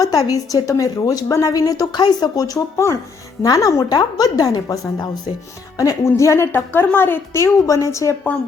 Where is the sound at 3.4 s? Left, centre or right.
Left.